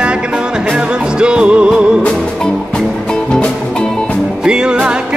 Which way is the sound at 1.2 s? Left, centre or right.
Centre.